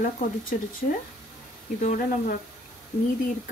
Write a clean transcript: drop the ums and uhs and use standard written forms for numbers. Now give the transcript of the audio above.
நல்லா கொதிச்சிருச்சு. இதோட நம்ம மீதி இருக்க